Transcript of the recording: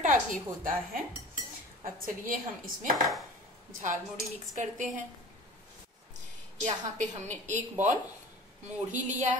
भी होता है। अब चलिए हम इसमें झालमुड़ी मिक्स करते हैं। यहाँ पे हमने एक बॉल मूढ़ी लिया।